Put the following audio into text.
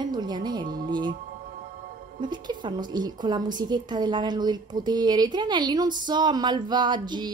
Gli anelli. Ma perché fanno con la musichetta dell'anello del potere? I tre anelli non so malvagi.